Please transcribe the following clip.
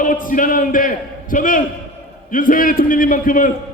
지랄하는데 저는 윤석열 대통령님만큼은.